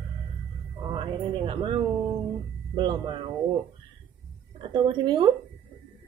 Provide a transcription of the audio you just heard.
Oh, akhirnya dia nggak mau, belum mau, atau masih bingung?